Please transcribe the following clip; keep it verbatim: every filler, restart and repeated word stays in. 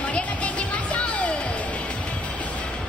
盛り上がっていきましょう。